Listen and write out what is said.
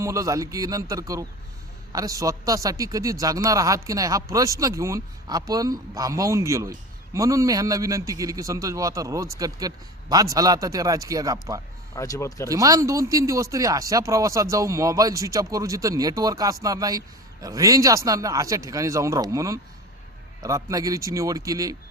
मुलं झाली की नंतर करू. अरे, स्वतःसाठी कधी जगणार आहात की नाही हा प्रश्न घेऊन आपण भांबावून गेलोय. म्हणून मी ह्यांना विनंती केली की संतोष भाऊ, आता रोज कटकट भात झाला, आता ते राजकीय गप्पा अजिबात करायचं. किमान 2-3 दिवस तरी अशा प्रवासात जाऊ, mobile switch off करू, जिथं नेटवर्क असणार नाही, रेंज असणार नाही, अशा ठिकाणी जाऊन राहू. म्हणून रत्नागिरीची निवड केली.